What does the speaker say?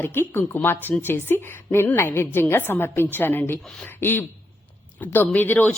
కుంకుమార్చన చేసి నేను నైవేద్యంగా సమర్పించానండి. ఈ 9 రోజులు.